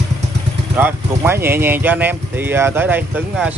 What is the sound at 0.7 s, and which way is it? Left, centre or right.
Speech, centre.